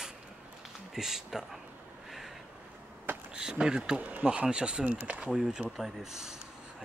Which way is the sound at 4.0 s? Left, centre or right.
Right.